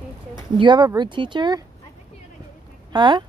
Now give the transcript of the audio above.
You have a rude teacher? Huh?